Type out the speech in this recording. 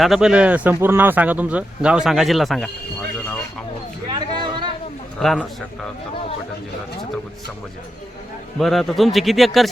दादा, पहिलं संपूर्ण नाव सांगा तुमचं, गाव सांगा, जिल्हा सांगा. माझं नाव अमोल सुरेश पवार, राहणार शेट्टा, तालुका पैठण, जिल्हा छत्रपती संभाजीनगर. बरं, तर तुमचे किती एकर?